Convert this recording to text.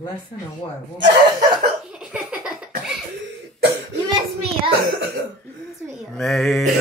Blessing or what? You messed me up. You messed me up. May.